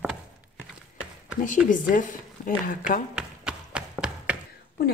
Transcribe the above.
ماشي بزاف، غير هكا.